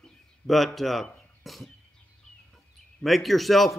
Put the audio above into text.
But make yourself